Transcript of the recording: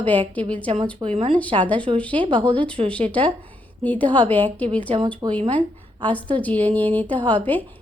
1 table চামচ পরিমাণ সাদা সর্ষে বা হলুদ সর্ষেটা নিতে হবে। 1 টেবিল চামচ পরিমাণ আস্ত জিরে নিয়ে নিতে হবে।